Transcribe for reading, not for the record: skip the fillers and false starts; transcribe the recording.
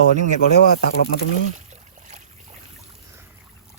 นี่มึงเห็นบอกแล้วว่าตักหลบมาตรงนี้